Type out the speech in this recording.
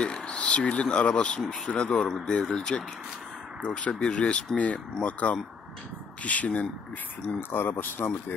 Sivilin arabasının üstüne doğru mu devrilecek? Yoksa bir resmi makam kişinin üstünün arabasına mı devrilecek?